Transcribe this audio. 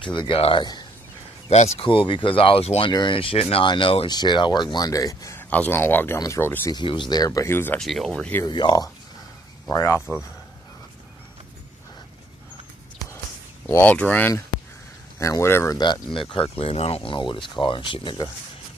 To the guy. That's cool because I was wondering and shit. Now I know and shit. I work Monday. I was gonna walk down this road to see if he was there, but he was actually over here, y'all. Right off of Waldron and whatever that in the Kirkland. I don't know what it's called and shit, nigga.